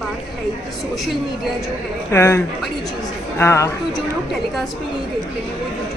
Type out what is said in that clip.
बात है कि सोशल मीडिया जो है बड़ी चीज़ है। तो जो लोग टेलीकास्ट पे नहीं देखते हैं वो यूट्यूब।